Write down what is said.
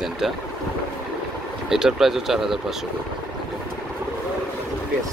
এটার প্রাইসও 4500 করে।